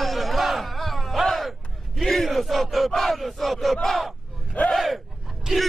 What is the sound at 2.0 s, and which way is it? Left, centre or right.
Battle cry, centre.